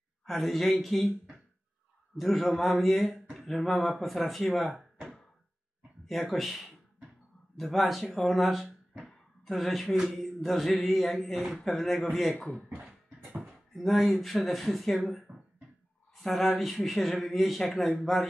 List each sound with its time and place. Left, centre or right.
0.2 s speech: centre
6.0 s speech: centre
9.0 s a sound: centre
10.1 s speech: centre
12.4 s speech: left
13.3 s speech: centre